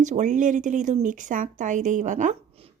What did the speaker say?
ಒಳ್ಳೆ ರೀತಿಯಲ್ಲಿ ಇದು ಮಿಕ್ಸ್ ಆಗ್ತಾ ಇದೆ ಇವಾಗ.